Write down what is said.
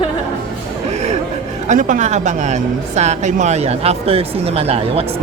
Ano pang aabangan sa kay Marian after Cinemalaya? What's